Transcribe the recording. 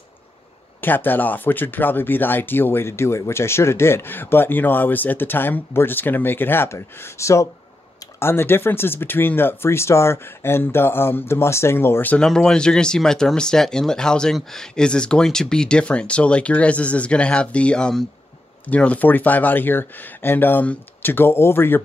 cap that off, which would probably be the ideal way to do it, which I should have did. But, you know, I was at the time, we're just going to make it happen. So on the differences between the Freestar and the Mustang lower. So number one is you're going to see my thermostat inlet housing is going to be different. So like your guys' is going to have the, you know, the 45 out of here, and to go over your